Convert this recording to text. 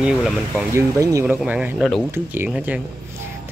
Nhiêu là mình còn dư bấy nhiêu đó các bạn ơi, nó đủ thứ chuyện hết trơn.